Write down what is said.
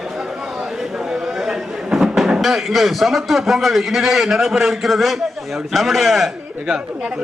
இங்கே சமத்துவ பொங்கல் இனிதே நடைபெற இருக்கிறது. நம்முடைய.